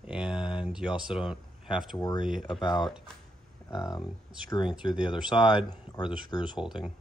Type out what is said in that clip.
And you also don't have to worry about screwing through the other side or the screws holding.